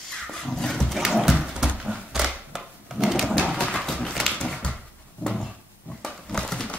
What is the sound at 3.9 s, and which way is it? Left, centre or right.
Dog, centre.